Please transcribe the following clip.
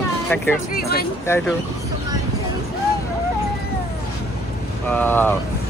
Thank you. Have a great one. Yeah, I do. Wow.